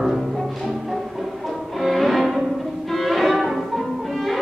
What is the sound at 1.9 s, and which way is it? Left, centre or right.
Music, centre.